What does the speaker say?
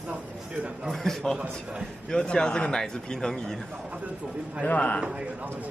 为什么要加这个奶子平衡仪？没有啊。